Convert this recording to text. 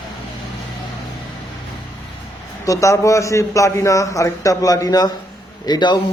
তো তারপর আসি প্লাটিনা, আরেকটা প্লাটিনা, এটাও।